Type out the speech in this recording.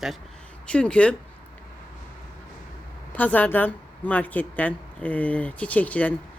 Çünkü pazardan, marketten, çiçekçiden.